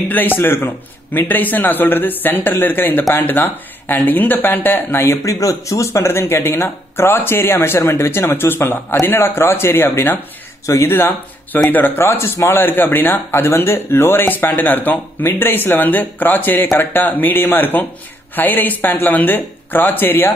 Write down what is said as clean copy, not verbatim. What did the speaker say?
ரைஸ்ல இருக்கணும். Mid rice நான் சொல்றது சென்டர்ல இருக்கிற இந்த பேண்ட் தான். அண்ட் இந்த பேண்ட்டை நான் எப்படி ப்ரோ சூஸ் பண்றதுன்னு கேட்டீங்கன்னா கிராச் ஏரியா மெஷர்மெண்ட் வச்சு நம்ம சூஸ் பண்ணலாம். அது என்னடா கிராச் ஏரியா அப்படின்னா, ஸோ இதுதான். ஸோ இதோட கிராச் ஸ்மாலா இருக்கு அப்படின்னா அது வந்து லோ ரைஸ் பேண்ட்னு அர்த்தம். மிட் ரைஸ்ல வந்து கிராச் ஏரியா கரெக்டா மீடியமா இருக்கும். ஹை ரைஸ் பேண்ட்ல வந்து கிராச் ஏரியா